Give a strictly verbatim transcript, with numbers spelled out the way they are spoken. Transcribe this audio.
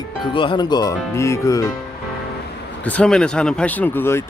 그거 하는 거, 니 그, 그 서면에서 하는 팔씨름 그거 있다.